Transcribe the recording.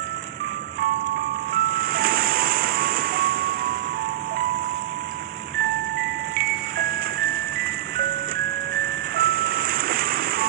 (no speech)